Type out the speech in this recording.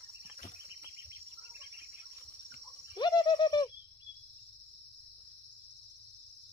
Đi đi đi đi đi.